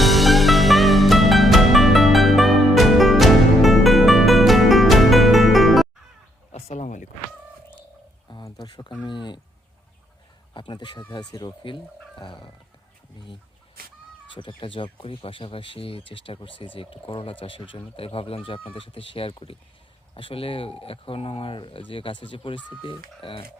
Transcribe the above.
আসসালামু আলাইকুম। দর্শক, আমি আপনাদের সাথে আছি রফিল। আমি ছোট একটা জব করি, পাশাপাশি চেষ্টা করছি যে একটু করলা চাষের জন্য, তাই ভাবলাম যে আপনাদের সাথে শেয়ার করি। আসলে এখন আমার যে গাছের যে পরিস্থিতি,